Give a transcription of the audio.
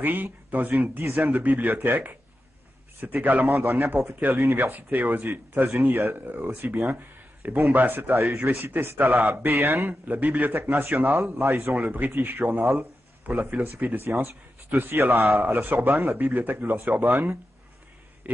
Dans une dizaine de bibliothèques. C'est également dans n'importe quelle université aux États-Unis aussi bien. Et bon, ben, je vais citer, c'est à la BN, la Bibliothèque nationale. Là, ils ont le British Journal pour la philosophie des sciences. C'est aussi à la Sorbonne, la bibliothèque de la Sorbonne.